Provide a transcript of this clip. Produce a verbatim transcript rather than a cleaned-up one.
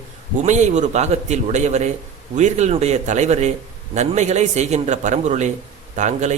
உமையை ஒரு பாகத்தில் உடையவரே, உயிர்களினுடைய தலைவரே, நன்மைகளை செய்கின்ற பரம்பொருளே, தாங்களை.